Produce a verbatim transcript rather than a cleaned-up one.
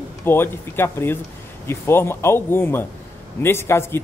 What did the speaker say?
Pode ficar preso de forma alguma. Nesse caso aqui,